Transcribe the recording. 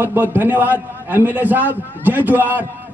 बहुत बहुत धन्यवाद एमएलए साहब। जय जोहार।